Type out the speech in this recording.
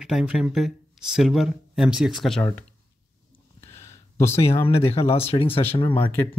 Time frame पे silver MCX का chart. दोस्तों यहाँ हमने देखा last trading session में मार्केट।